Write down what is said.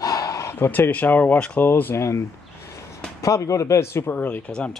Go take a shower, wash clothes, and probably go to bed super early because I'm